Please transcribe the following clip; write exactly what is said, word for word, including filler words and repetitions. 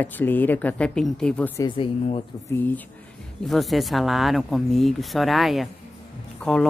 Prateleira, que eu até perguntei vocês aí no outro vídeo. E vocês falaram comigo, Soraia, coloca.